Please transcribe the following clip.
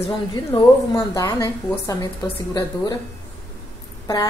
Vão de novo mandar, né, o orçamento para a seguradora para